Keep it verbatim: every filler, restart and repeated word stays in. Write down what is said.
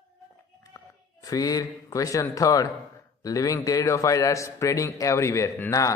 फिर question third, living pteridophyte are spreading everywhere. ना।